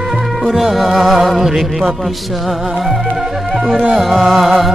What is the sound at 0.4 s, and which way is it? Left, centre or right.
Music, centre.